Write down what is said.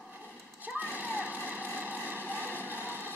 Charger!